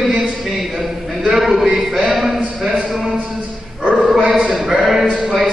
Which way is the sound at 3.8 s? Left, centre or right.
Right.